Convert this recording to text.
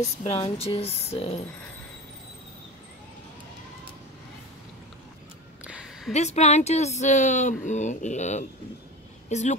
This branch is